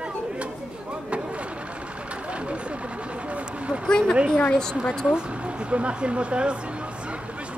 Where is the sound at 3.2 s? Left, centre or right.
Right.